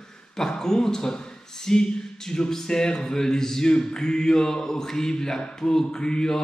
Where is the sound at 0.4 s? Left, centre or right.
Centre.